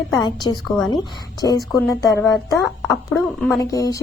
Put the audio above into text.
Pack చేసుకోవాలి. చేసుకున్న తర్వాత అప్పుడు మనకి.